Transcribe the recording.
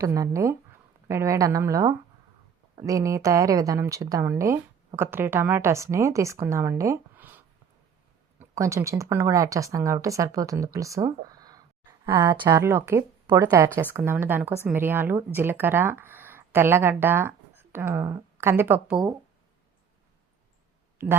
ఉంటుందండి వేడివేడి అన్నంలో. దీని తయారీ విధానం చూద్దామండి. ఒక 3 టమాటాస్ని తీసుకుందామండి. కొంచెం చింతపండు కూడా యాడ్ చేస్తాం కాబట్టి సరిపోతుంది పులుసు. ఆ చారులోకి పొడి తయారు చేసుకుందామండి. దానికోసం మిరియాలు, జీలకర్ర, తెల్లగడ్డ, కందిపప్పు.